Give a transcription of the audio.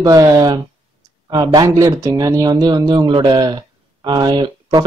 இப்போ பேங்க்லேயே எடுத்துங்க. நீங்கள் வந்து உங்களோட ப்ரொஃபைல்.